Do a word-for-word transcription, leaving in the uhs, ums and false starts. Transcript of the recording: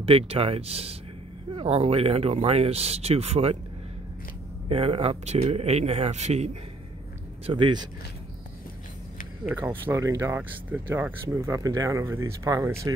Big tides, all the way down to a minus two foot and up to eight and a half feet. So these, they're called floating docks. The docks move up and down over these pilings. So